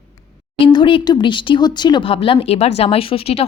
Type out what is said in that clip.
দিন ধরে একটু বৃষ্টি হচ্ছিল, ভাবলাম এবার জামাই ষষ্ঠীটা।